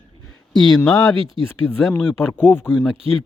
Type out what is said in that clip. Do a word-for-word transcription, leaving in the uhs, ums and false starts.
І навіть із підземною парковкою на кілька.